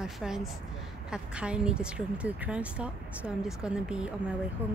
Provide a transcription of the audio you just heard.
My friends have kindly just driven to the tram stop, so I'm just gonna be on my way home.